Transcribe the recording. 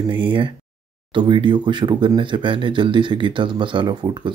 नहीं है। तो वीडियो को शुरू करने से पहले जल्दी से गीताज़ मसाला फूड को।